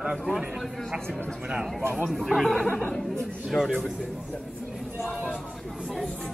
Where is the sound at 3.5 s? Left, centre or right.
Left.